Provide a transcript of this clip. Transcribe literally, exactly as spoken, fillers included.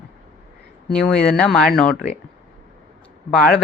ನೀವು ಇದನ್ನು ಮಾಡಿ ನೋಡಿರಿ ಭಾಳ.